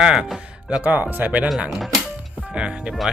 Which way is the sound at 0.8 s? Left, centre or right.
Right.